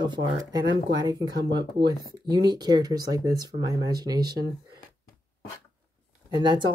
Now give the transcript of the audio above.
So far, and I'm glad I can come up with unique characters like this from my imagination. And that's all.